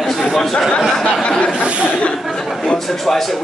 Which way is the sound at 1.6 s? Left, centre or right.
Right.